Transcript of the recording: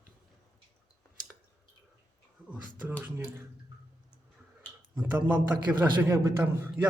Ostrożnie. No tam mam takie wrażenie, jakby tam ja.